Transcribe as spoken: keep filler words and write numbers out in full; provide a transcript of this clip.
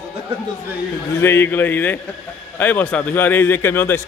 Dos veículos. Dos veículos aí, né? Aí, moçada, o Juarez aí, caminhão da